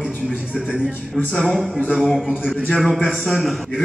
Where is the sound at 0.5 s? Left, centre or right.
Centre.